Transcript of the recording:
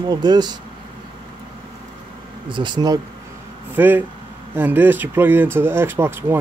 Of this is a snug fit, and this you plug it into the Xbox One.